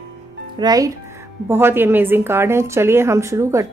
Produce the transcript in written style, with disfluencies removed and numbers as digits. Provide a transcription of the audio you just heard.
Right. बहुत ही amazing card है। चलिए हम शुरू करते।